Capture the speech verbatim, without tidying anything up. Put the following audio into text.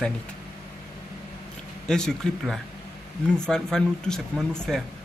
Et ce clip-là nous va, va nous tout simplement nous faire.